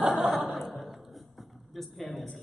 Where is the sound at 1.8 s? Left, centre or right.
Centre.